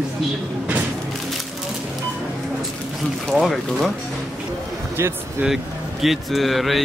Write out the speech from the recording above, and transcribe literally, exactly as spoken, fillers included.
Bisschen traurig, oder? Jetzt äh, geht äh, Ray.